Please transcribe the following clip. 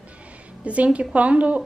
Dizem que quando